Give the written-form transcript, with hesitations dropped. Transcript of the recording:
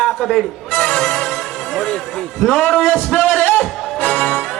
ಹಾಕಬೇಡಿ. ನೋಡು SP ಅವರೇ.